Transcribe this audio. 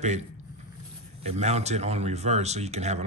It and mount it on reverse so you can have an